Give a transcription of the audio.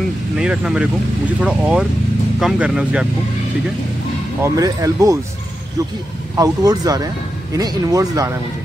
नहीं रखना मेरे को, मुझे थोड़ा और कम करना है उस गैप को, ठीक है। और मेरे एल्बोज जो कि आउटवर्ड्स जा रहे हैं, इन्हें इनवर्ड्स लाना है मुझे।